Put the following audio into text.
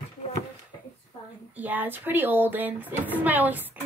To be honest, but it's fine. Yeah, it's pretty old, and this is my only.